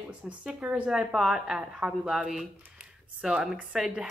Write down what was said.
With some stickers that I bought at Hobby Lobby. So I'm excited to